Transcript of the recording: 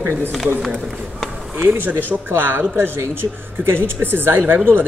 Perder esses 2 metros aqui. Ele já deixou claro pra gente que o que a gente precisar, ele vai modular.